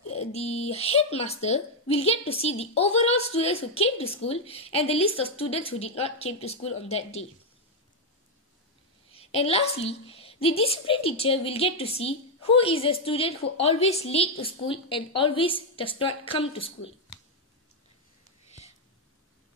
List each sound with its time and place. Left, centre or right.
0.1 s a woman's voice: centre
9.1 s a woman's voice: centre